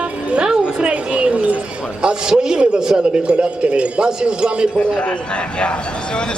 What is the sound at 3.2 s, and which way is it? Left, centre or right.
A woman's voice, right.